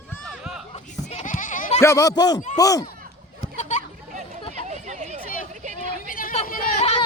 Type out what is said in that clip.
야, 마, 뻥! 뻥!